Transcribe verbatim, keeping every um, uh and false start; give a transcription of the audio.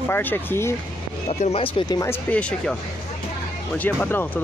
Parte aqui, tá tendo mais coisa, tem mais peixe aqui, ó. Bom dia, patrão. Tudo